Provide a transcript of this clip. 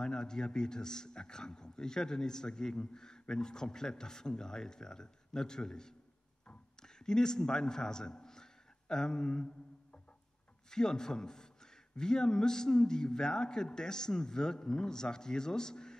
Meiner Diabeteserkrankung. Ich hätte nichts dagegen, wenn ich komplett davon geheilt werde. Natürlich. Die nächsten beiden Verse, 4 und 5. Wir müssen die Werke dessen wirken, sagt Jesus,